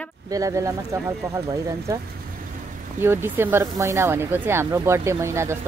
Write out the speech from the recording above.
बेला बेलामा चहल पहल भइरहन्छ। यो डिसेम्बर महिना भनेको चाहिँ हाम्रो बर्थडे महिना जस्तो।